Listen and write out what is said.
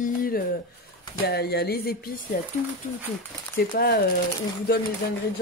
Il y a les épices, il y a tout, tout, tout. C'est pas on vous donne les ingrédients.